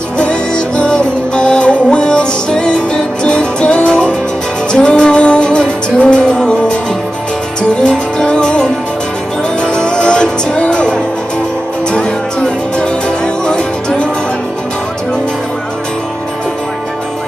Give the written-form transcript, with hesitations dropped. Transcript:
Rhythm I will sing do do do do do do do do do do do do do.